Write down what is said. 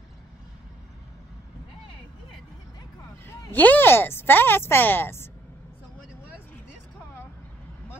Dang, he had to hit that car fast. Yes, fast, fast. So what it was was this car must.